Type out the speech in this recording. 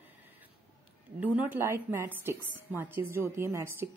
Do not light match sticks, माचिस जो होती है मैच स्टिक।